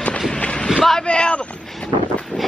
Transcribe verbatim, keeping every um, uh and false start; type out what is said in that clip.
Bye, Bam!